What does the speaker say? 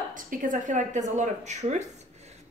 Because I feel like there's a lot of truth.